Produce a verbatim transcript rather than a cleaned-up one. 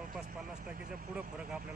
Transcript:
जवळपास पन्नास टक्क्याच्या पुढं फरक आपल्याला.